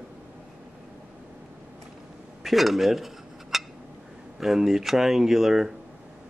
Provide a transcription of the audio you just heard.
Pyramid and the triangular.